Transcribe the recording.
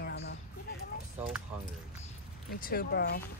Around though. I'm so hungry. Me too, bro.